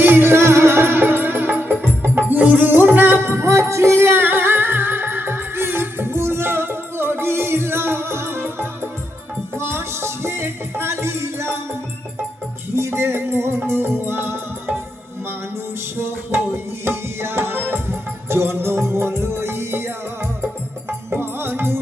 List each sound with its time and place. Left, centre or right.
0.0 s music: right
4.3 s music: right
16.0 s music: right
16.8 s tabla: right
21.1 s music: right